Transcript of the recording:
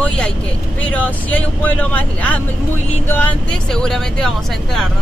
Coyhaique. Pero si hay un pueblo más muy lindo antes, seguramente vamos a entrar, ¿no?